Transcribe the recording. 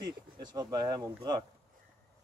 Is wat bij hem ontbrak.